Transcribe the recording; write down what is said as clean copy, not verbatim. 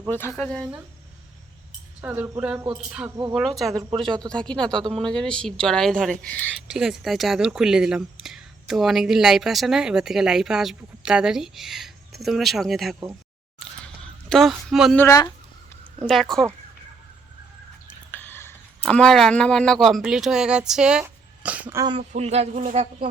উপরে থাকা যায় না, চাদর পরে আর কত থাকবো বলো? চাদর পরে যত থাকি না তত মনে হয় যেন শীত জড়ায় ধরে, ঠিক আছে? তাই চাদর খুলে দিলাম। তো অনেকদিন লাইফে আসা না, এবার থেকে লাইফে আসবো খুব তাড়াতাড়ি, তো তোমরা সঙ্গে থাকো। তো বন্ধুরা দেখো আমার রান্না বান্না কমপ্লিট হয়ে গেছে। আমার ফুল গাছগুলো দেখো।